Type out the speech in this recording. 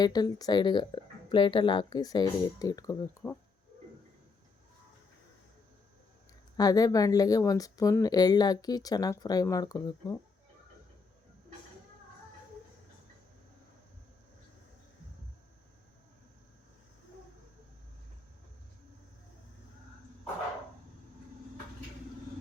ಪ್ಲೇಟಲ್ಲಿ ಹಾಕಿ ಸೈಡ್ಗೆ ಎತ್ತಿ ಇಟ್ಕೋಬೇಕು. ಅದೇ ಬಾಣಲೆಗೆ ಒಂದು ಸ್ಪೂನ್ ಎಳ್ಳು ಹಾಕಿ ಚೆನ್ನಾಗಿ ಫ್ರೈ ಮಾಡ್ಕೋಬೇಕು.